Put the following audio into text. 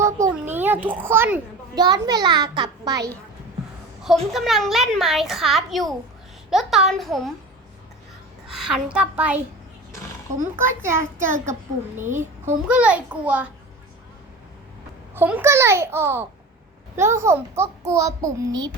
ปุ่มนี้อะทุกคนย้อนเวลากลับไป ผมกำลังเล่น Minecraft อยู่ แล้วตอนผม หันกลับไป ผมก็จะเจอกับปุ่มนี้ ผมก็เลยกลัว ผมก็เลยออก แล้วผมก็กลัวปุ่มนี้